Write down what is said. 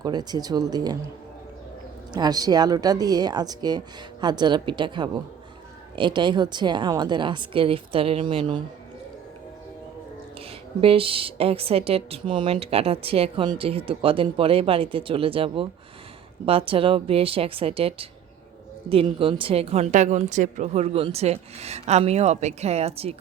করেছি ঝোল দিয়ে। আর সেই আলুটা দিয়ে আজকে হাজারা পিঠা খাবো। এটাই হচ্ছে আমাদের আজকের ইফতারের মেনু। বেশ এক্সাইটেড মোমেন্ট কাটাচ্ছি এখন, যেহেতু কদিন পরেই বাড়িতে চলে যাব। বাচ্চারাও বেশ এক্সাইটেড, দিন গুনছে, ঘন্টা গুনছে, প্রহর গুনছে। আমিও অপেক্ষায় আছি।